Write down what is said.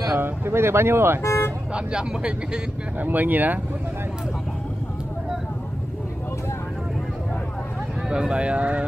Thế bây giờ bao nhiêu rồi? 810.000. 10.000 á? Vâng, vậy.